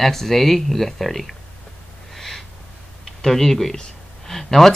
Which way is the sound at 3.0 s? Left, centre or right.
Centre.